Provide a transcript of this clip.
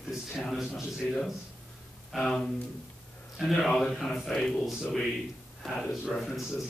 This town as much as he does. And there are other kind of fables that we had as references.